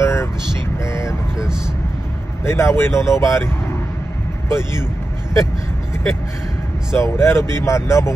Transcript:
Serve the sheep, man, because they not waiting on nobody but you. So that'll be my number